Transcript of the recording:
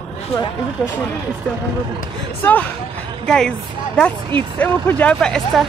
Is it Wasili? It's the So guys, that's it. Hebu kuja hapa, Esther.